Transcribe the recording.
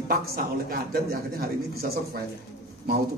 Dipaksa oleh keadaan ya akhirnya hari ini bisa survive. Mau itu.